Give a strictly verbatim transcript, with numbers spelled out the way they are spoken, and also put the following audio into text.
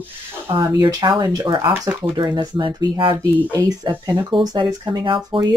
Um, your challenge or obstacle during this month, we have the Ace of Pentacles that is coming out for you.